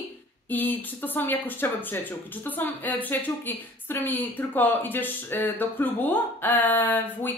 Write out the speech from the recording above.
I czy to są jakościowe przyjaciółki? Czy to są przyjaciółki, z którymi tylko idziesz do klubu w